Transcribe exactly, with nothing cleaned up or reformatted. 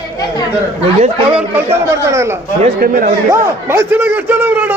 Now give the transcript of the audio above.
Age ಅವೇನು ಕಳ್ತನ ಮಾಡ್ತಾನೆ ಇಲ್ಲ. ಏಜ್ ಕಮ್ಮಿ ಅವ್ರಿಗೆ. ಮಾಸ್ತಿನಾಗ ಎಷ್ಟು ಜನ ಅವ್ರಣ್ಣ?